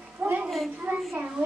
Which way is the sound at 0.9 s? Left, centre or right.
Right.